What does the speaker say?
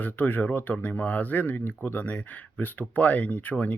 Той же роторний магазин, він нікуди не виступає, нічого.